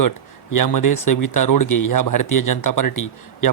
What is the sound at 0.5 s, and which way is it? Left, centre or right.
Speech, left.